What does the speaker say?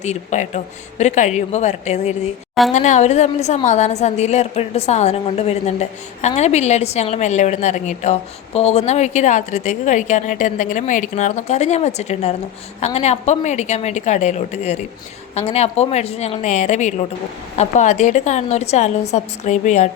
ഇരിപ്പായിട്ടോ. ഇവർ കഴിയുമ്പോൾ വരട്ടെ എന്ന് കരുതി. അങ്ങനെ അവർ തമ്മിൽ സമാധാന സന്ധിയിൽ ഏർപ്പെട്ടിട്ട് സാധനം കൊണ്ട് വരുന്നുണ്ട്. അങ്ങനെ ബില്ലടിച്ച് ഞങ്ങൾ മെല്ലെ ഇവിടെ നിന്ന് ഇറങ്ങിട്ടോ. പോകുന്ന വഴിക്ക് രാത്രിത്തേക്ക് കഴിക്കാനായിട്ട് എന്തെങ്കിലും മേടിക്കണമായിരുന്നു, കറി ഞാൻ വെച്ചിട്ടുണ്ടായിരുന്നു. അങ്ങനെ അപ്പം മേടിക്കാൻ വേണ്ടി കടയിലോട്ട് കയറി. അങ്ങനെ അപ്പം മേടിച്ചിട്ട് ഞങ്ങൾ നേരെ വീട്ടിലോട്ട് പോകും. അപ്പോൾ ആദ്യമായിട്ട് കാണുന്ന ഒരു ചാനൽ സബ്സ്ക്രൈബ് ചെയ്യാം.